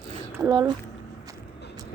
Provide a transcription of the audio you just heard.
Lol.